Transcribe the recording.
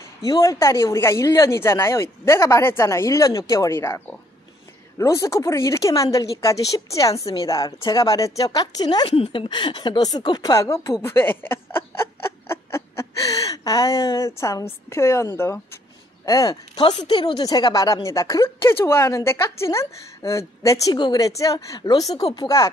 6월달이 우리가 1년이잖아요. 내가 말했잖아요. 1년 6개월이라고. 로스코프를 이렇게 만들기까지 쉽지 않습니다. 제가 말했죠. 깍지는 로스코프하고 부부예요. 아유, 참 표현도. 예, 더스티 로즈 제가 말합니다. 그렇게 좋아하는데 깍지는 내 친구 그랬죠. 로스코프가.